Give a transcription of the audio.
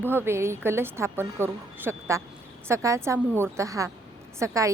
वेळी कलश स्थापन करू शकता. सकाळचा मुहूर्त हा सकाळी.